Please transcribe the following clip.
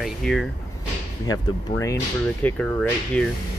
Right here, we have the brain for the kicker right here.